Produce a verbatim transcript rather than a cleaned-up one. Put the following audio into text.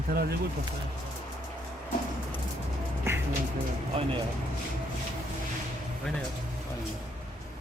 Teraziye koy pastayı. Aynaya. Ayna yap. Aynen.